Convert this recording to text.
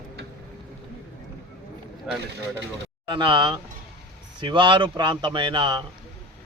శివారు ప్రాంతమైన.